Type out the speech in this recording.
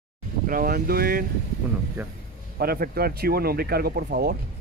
Grabando en... Uno, ya. Para efecto de archivo, nombre y cargo, por favor.